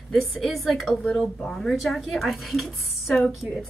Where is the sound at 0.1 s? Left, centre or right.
Centre.